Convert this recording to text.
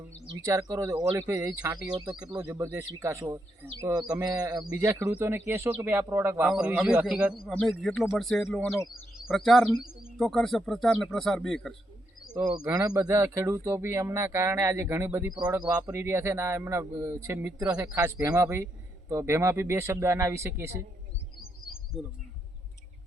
વિચાર કરો તો ઓલિફે એ છાંટી હોત તો કેટલો જબરજસ્ત વિકાસ હોત. તો તમે બીજા ખેડૂતોને કહેશો કે ભાઈ, આ પ્રોડક્ટ વાપરવી જોઈએ હકીકત? અમે જેટલો બનશે એટલો આનો પ્રચાર તો કરશે, પ્રચાર ને પ્રસાર બે કરશે. તો ઘણા બધા ખેડૂતો બી એમના કારણે આજે ઘણી બધી પ્રોડક્ટ વાપરી રહ્યા છે અને આ એમના છે મિત્ર છે ખાસ ભેમાભાઈ. તો ભેમાભાઈ બે શબ્દ આના વિશે કહેશે. બોલો.